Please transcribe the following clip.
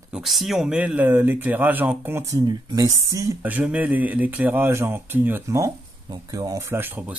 Donc si on met l'éclairage en continu, mais si je mets l'éclairage en clignotement, donc en flash.